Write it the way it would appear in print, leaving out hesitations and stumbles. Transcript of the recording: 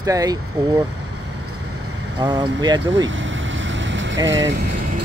Stay or we had to leave. And